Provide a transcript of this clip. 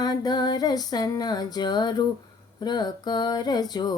દર્શન જરૂર કરજો.